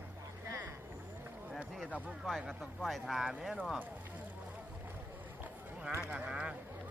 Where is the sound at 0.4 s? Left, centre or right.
Right.